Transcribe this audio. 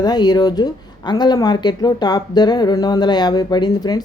ఈరోజు అంగళ్ళ మార్కెట్లో టాప్ ధర 250 పడింది ఫ్రెండ్స్.